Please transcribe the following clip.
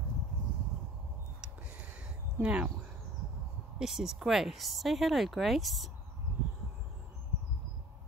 Now, this is Grace. Say hello, Grace.